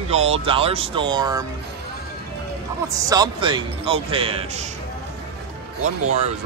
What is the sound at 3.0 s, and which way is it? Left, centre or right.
A man's voice, centre.